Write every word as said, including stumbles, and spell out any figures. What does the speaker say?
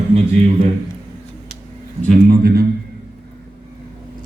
പത്മജിയുടെ ജന്മദിനം.